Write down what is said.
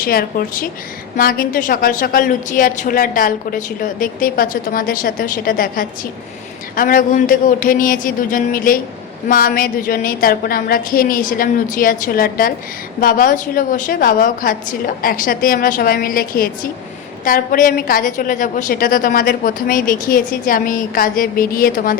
Share করছি। মা কিন্তু সকাল সকাল লুচি আর ছোলার ডাল করেছিল, দেখতেই পাচ্ছ, তোমাদের সাথেও সেটা দেখাচ্ছি। আমরা ঘুম থেকে উঠে নিয়েছি দুজন মিলেই, মা মেয়ে দুজনেই। তারপরে আমরা খেয়ে নিয়েছিলাম লুচি আর ছোলার ডাল। বাবাও ছিল বসে, বাবাও খাচ্ছিল, একসাথেই আমরা সবাই মিলে খেয়েছি। তারপরে আমি কাজে চলে যাব, সেটা তো তোমাদের প্রথমেই দেখিয়েছি যে আমি কাজে বেরিয়ে তোমাদের।